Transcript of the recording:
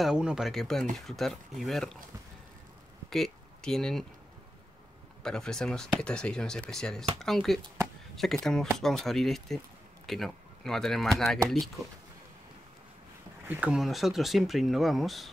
Cada uno para que puedan disfrutar y ver qué tienen para ofrecernos estas ediciones especiales. Aunque, ya que estamos, vamos a abrir este, que no va a tener más nada que el disco. Y como nosotros siempre innovamos,